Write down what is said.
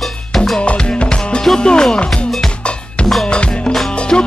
Come on. Come